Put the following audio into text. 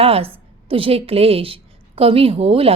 त्रास, तुझे क्लेश कमी होऊ.